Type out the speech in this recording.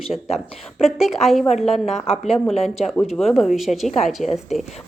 शकता. प्रत्येक आई-वडिलांना आपल्या मुलांच्या उज्ज्वल भविष्याची काळजी असते.